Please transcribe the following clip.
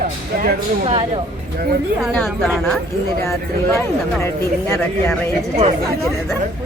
ഇതിനകത്താണ് ഇന്ന് രാത്രിയിൽ നമ്മുടെ ഡിന്നറൊക്കെ അറേഞ്ച് ചെയ്തിരിക്കുന്നത്.